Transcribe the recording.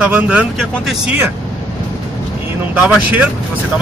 Estava andando, o que acontecia? E não dava cheiro, porque você estava